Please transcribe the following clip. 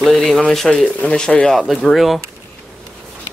Lady, let me show you out the grill.